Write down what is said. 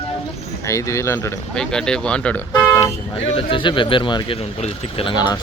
5,000 అంటాడు, పై కట్టేపు అంటాడు. మార్కెట్ వచ్చేసి పెబ్బేరు మార్కెట్ ఉంటుంది, డిస్టిక్ తెలంగాణ.